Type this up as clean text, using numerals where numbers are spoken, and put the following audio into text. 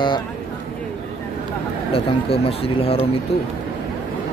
Datang ke Masjidil Haram itu.